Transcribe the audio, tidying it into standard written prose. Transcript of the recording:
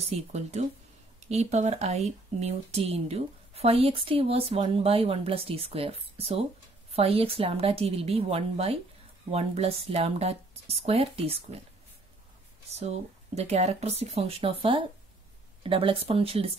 Is equal to e power I mu t into phi xt was 1 by 1 plus t square. So phi x lambda t will be 1 by 1 plus lambda square t square. So the characteristic function of a double exponential.